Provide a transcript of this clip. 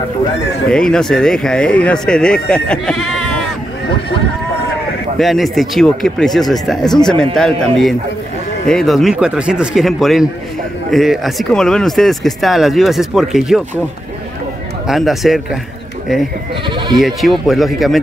Ey, no se deja, ey, no se deja. Vean este chivo, qué precioso está. Es un semental también. 2400 quieren por él. Así como lo ven ustedes que está a las vivas, es porque Yoko anda cerca. Y el chivo, pues lógicamente.